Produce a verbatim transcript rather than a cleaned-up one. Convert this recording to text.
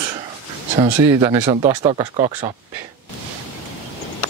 Se on siitä, niin se on taas takas kaksi appia.